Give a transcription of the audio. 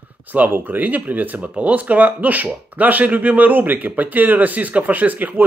Слава Украине, привет всем от Полонского. Ну шо, к нашей любимой рубрике «Потери российско-фашистских войск».